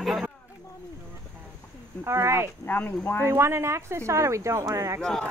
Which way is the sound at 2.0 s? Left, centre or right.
Right.